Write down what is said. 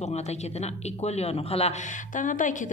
པོ་ང་ཏང་ཁེ་ཏེ་ན་ཨི་ཀུ་ཝལ་ཡོང་ནོག་ཧ་ལ། ད་ང་ཏང་ཁེ་ཏེ་